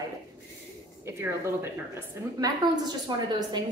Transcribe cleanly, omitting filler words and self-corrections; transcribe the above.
If you're a little bit nervous. And macarons is just one of those things.